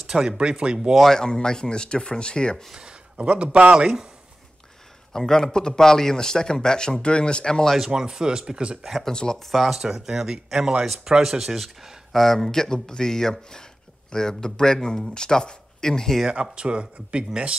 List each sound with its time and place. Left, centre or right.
0.0 s a sound: right
0.4 s speech: right
1.0 s a man's voice: centre
2.7 s speech: right
3.2 s a man's voice: right
3.7 s speech: right
5.1 s a man's voice: centre; by 7.6 s left
7.8 s speech: centre
9.1 s a man's voice: left
9.4 s speech: centre
9.8 s speech: centre
12.1 s a man's voice: centre
16.5 s speech: right